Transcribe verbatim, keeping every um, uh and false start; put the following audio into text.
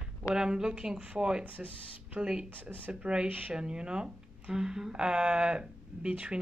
What I'm looking for, it's a split, a separation, you know, Mm-hmm. uh, between.